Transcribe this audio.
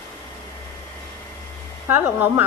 พระสงฆ์เหมา